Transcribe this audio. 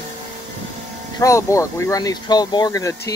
Trelleborg. We run these Trelleborg as a T